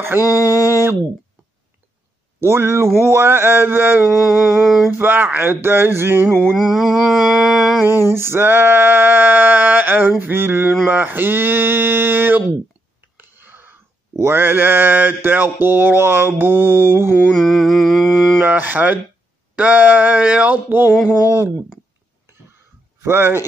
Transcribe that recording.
المحيض قل هو أذى فاعتزلوا النساء في المحيض ولا تقربوهن حتى يطهرن.